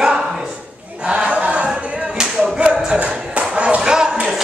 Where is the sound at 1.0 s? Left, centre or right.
Centre.